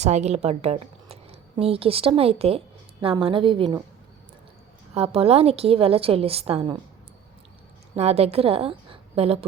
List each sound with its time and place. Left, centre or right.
0.0 s a woman's voice: right
4.9 s a woman's voice: right
7.9 s a woman's voice: right